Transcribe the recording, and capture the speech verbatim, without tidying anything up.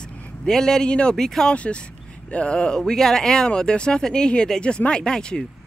They're letting you know, be cautious. Uh, we got an animal. There's something in here that just might bite you.